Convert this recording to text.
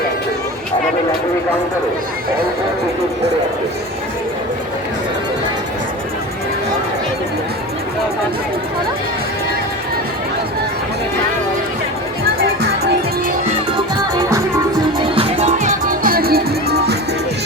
আমাদের লটারি কাউন্টারে অল্প টিকিট পড়ে আছে।